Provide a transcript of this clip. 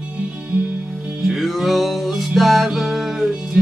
Two roads diverged.